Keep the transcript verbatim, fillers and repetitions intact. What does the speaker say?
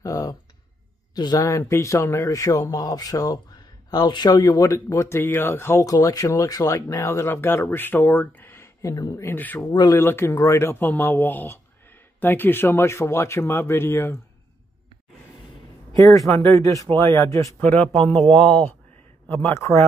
uh, design piece on there to show them off. So I'll show you what it, what the uh, whole collection looks like now that I've got it restored, and, and it's really looking great up on my wall. Thank you so much for watching my video. Here's my new display I just put up on the wall of my craft.